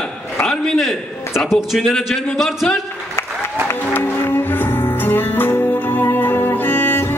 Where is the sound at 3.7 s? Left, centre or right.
Left.